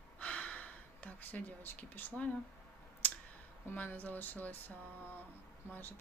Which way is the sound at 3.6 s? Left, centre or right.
Left.